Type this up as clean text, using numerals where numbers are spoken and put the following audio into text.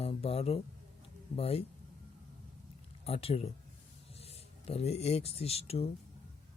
12 by 18। তাহলে x is to.